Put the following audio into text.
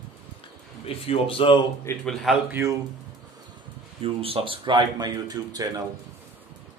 If you observe, it will help you. You subscribe my YouTube channel.